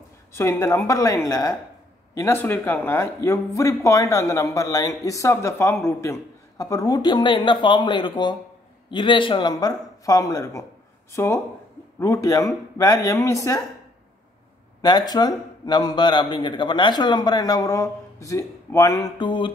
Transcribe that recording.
So இந்த number லைனில் என்ன சொல்லியிருக்காங்கன்னா, every point on the number line is of the form root m. அப்போ ரூட் எம்னா என்ன ஃபார்மில் இருக்கும்? இரேஷனல் நம்பர் ஃபார்மில் இருக்கும். So root m where m is a natural number அப்படின்னு கேட்டிருக்கு. அப்போ நேச்சுரல் நம்பர் என்ன வரும்? 1, 2.